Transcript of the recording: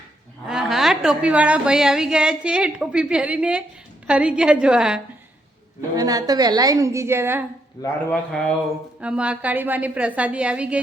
હા, ટોપીવાળા ભાઈ આવી ગયા છે. ટોપી પહેરીને ઠરી ગયા જો આ. અને આ તો વહેલા ઊંઘી ગયા. લાડવા ખાઓ. આ મહાકાળી માની પ્રસાદી આવી ગઈ.